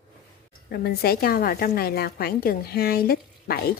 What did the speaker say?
Rồi mình sẽ cho vào trong này là khoảng chừng 2 lít 7.